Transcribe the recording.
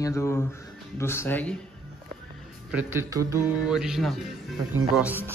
Do SEG, pra ter tudo original, pra quem gosta.